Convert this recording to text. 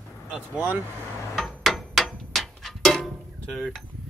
That's 1, 2.